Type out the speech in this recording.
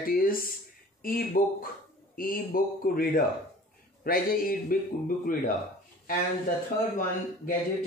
Is e-book reader, right? E-book reader. And the third one gadget.